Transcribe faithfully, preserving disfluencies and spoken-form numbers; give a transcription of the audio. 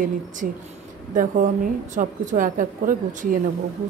নিচ্ছি। দেখো আমি সব কিছু এক এক করে গুছিয়ে নেব।